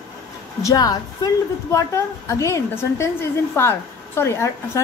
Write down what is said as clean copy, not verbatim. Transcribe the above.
Jar filled with water. Again, the sentence is in far. Sorry,